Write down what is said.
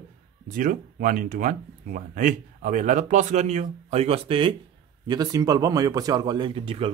0 1 into 1 1 है। अब यसलाई त प्लस गर्ने हो अघिको जस्तै है। यो त सिम्पल भयो, म यो पछि अर्को अलिकति डिफिकल्ट।